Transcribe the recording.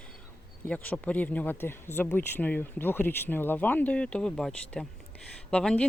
Якщо порівнювати з обичною двохрічною лавандою, то ви бачите, лавандін.